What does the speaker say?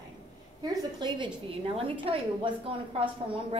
Here's the cleavage view. Now let me tell you what's going across from one breast.